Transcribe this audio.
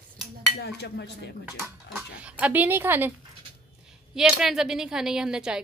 लाल चम्मच दे मुझे। अभी नहीं खाने ये फ्रेंड्स, अभी नहीं खाने ये, हमने चाय।